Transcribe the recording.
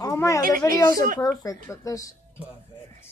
All my other videos are perfect, but this. Perfect.